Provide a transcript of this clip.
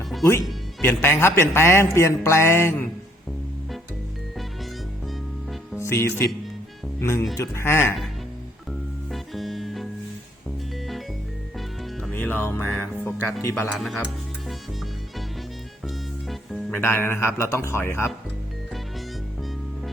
อุ้ย เปลี่ยนแปลงครับ เปลี่ยนแปลง เปลี่ยนแปลง 41.5 ตอนนี้เรามาโฟกัสที่ balance นะครับ ไม่ได้แล้วนะครับ เราต้องถอยครับ